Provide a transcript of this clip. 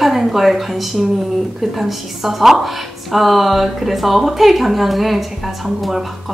하는 거에 관심이 그 당시 있어서 그래서 호텔 경영을 제가 전공을 바꿔.